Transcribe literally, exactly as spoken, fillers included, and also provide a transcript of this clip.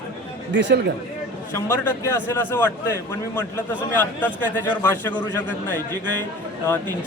दिसेल का? शंभर टक्के असेल असं वाटतंय, पण मी म्हटलं तसं मी आत्ताच काय त्याच्यावर भाष्य करू शकत नाही. जे काही अ, तीन.